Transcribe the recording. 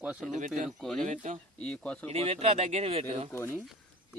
కొసలు పెరుక్కొని ఈ కొసలు ఇది పెట్టరా, దగ్గర పెట్టు. పెరుక్కొని.